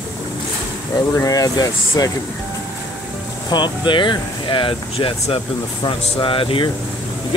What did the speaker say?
All right, we're gonna add that second pump there. Add jets up in the front side here.